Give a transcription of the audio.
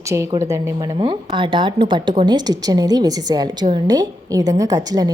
చేయకూడదండి. మనము ఆ డాట్ను పట్టుకొని స్టిచ్ అనేది వేసేసేయాలి. చూడండి, ఈ విధంగా ఖర్చులు.